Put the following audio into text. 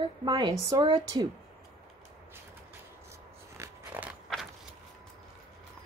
Maiasaura 2.